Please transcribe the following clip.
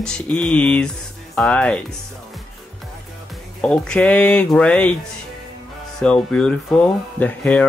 Is eyes. Okay, great. So beautiful. The hair.